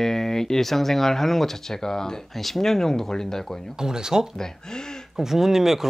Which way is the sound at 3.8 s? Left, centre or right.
Right.